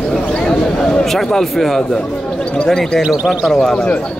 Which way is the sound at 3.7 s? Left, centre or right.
Left.